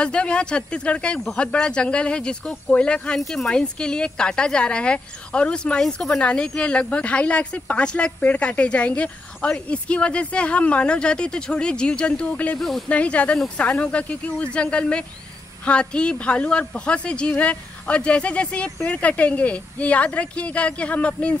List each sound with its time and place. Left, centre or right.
0.0 s speech: centre
12.5 s speech: centre
12.8 s speech: centre